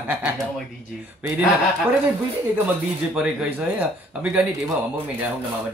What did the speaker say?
Pwede na ako mag-DJ. Pwede na. Pare ko, pwede ka mag-DJ, pare ko. So, yeah. Kami gani, di ba? Mamo, may dahong na mama.